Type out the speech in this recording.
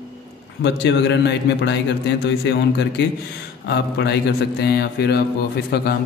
बच्चे वगैरह नाइट में पढ़ाई करते हैं तो इसे ऑन करके आप पढ़ाई कर सकते हैं या फिर आप ऑफिस का काम।